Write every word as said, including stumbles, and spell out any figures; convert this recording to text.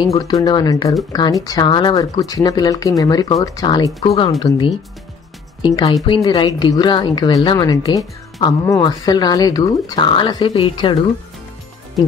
ఏం గుర్తుండవు అని అంటారు, కానీ చాలా వరకు చిన్నపిల్లలకి మెమరీ పవర్ చాలా ఎక్కువగా ఉంటుంది. ఇంకా అయిపోయింది రైడ్, దిగురా ఇంక వెళ్దామనంటే అమ్మో అస్సలు రాలేదు, చాలాసేపు ఏడ్చాడు.